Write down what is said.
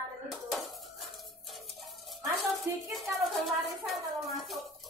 Itu. Masuk dikit kalau Gang Warisan, kalau masuk.